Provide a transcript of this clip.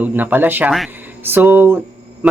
Na pala siya. So,